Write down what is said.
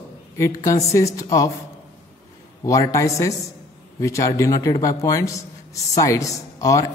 It consists of vertices, which are denoted by points, sides or